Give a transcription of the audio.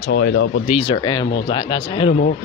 Toy though, but these are animals. That's animal.